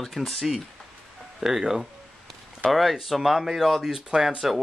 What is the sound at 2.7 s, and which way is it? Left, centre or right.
Speech, centre.